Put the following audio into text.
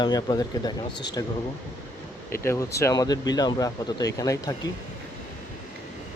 আমি আপনাদেরকে দেখানোর চেষ্টা করব। এটা হচ্ছে আমাদের বিলা, আমরা আপাতত এখানেই থাকি।